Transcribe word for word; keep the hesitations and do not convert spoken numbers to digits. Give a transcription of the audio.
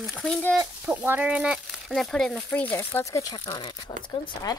Cleaned it, put water in it, and then put it in the freezer. So let's go check on it. Let's go inside.